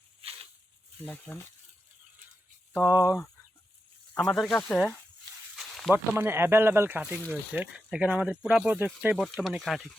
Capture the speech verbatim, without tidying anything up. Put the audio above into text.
দেখেন, তো আমাদের কাছে বর্তমানে অ্যাভেলেবেল কাটিং রয়েছে। এখানে আমাদের পুরা প্রজেক্টটাই বর্তমানে কাটিং।